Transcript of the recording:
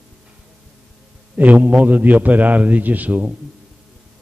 È un modo di operare di Gesù.